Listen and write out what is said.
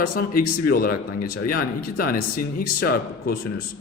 Eksi 1 olaraktan geçer. Yani iki tane sin x çarpı kosinüs.